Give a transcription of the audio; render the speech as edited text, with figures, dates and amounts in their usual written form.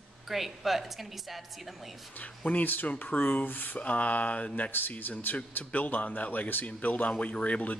great, but it's going to be sad to see them leave. What needs to improve next season to build on that legacy and build on what you were able to